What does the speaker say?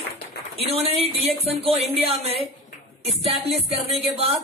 इन्होंने ही डीएक्सन को इंडिया में स्टैब्लिश करने के बाद।